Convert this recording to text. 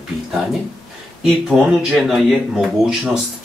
Pitanje i ponuđena je mogućnost.